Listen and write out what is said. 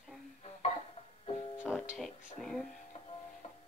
That's all it takes, man.